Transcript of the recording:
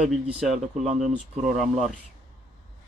Bilgisayarda kullandığımız programlar.